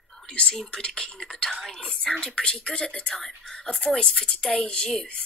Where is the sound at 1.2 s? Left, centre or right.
Left.